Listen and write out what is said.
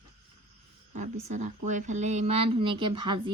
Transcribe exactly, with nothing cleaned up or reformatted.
তাৰপিছত আকৌ এইফালে ইমান ধুনীয়াকৈ ভাজি।